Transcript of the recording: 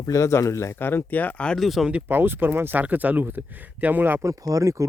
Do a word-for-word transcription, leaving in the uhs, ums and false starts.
आपल्याला जाणवलेलं आहे, कारण त्या आठ दिवसामध्ये पाऊस प्रमाण सारखं चालू होतं, त्यामुळं आपण फवारणी करू.